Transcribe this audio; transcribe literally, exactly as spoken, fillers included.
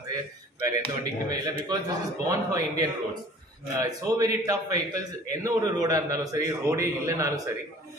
வந்து வேற எந்த வண்டிக்குமே இல்லை, because this is born for Indian roads. So very tough vehicles. என்ன ஒரு ரோடாக இருந்தாலும் சரி, ரோடே இல்லைனாலும் சரி.